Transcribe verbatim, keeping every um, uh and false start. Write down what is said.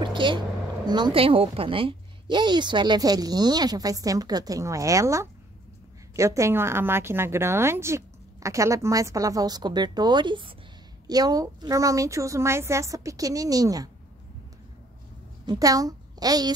Porque não tem roupa, né? E é isso, ela é velhinha, já faz tempo que eu tenho ela. Eu tenho a máquina grande, aquela mais para lavar os cobertores. E eu normalmente uso mais essa pequenininha. Então, é isso.